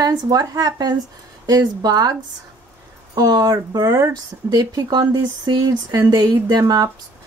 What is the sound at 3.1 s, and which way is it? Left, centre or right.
Speech, right.